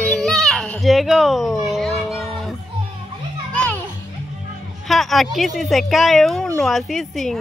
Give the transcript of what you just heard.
Llegó. Ja, aquí sí se cae uno así sin.